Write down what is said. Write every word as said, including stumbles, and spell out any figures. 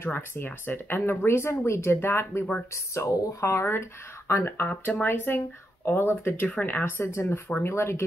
Hydroxy acid. And the reason we did that, we worked so hard on optimizing all of the different acids in the formula to give